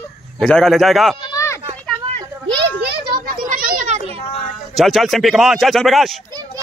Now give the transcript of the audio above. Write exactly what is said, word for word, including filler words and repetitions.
ले जाएगा ले जाएगा। चल चल सिंपी कमान, चल चंद्रप्रकाश।